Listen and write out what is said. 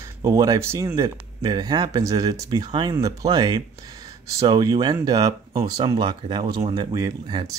But what I've seen that happens is it's behind the play, so you end up, oh, Sunblocker, that was one that we had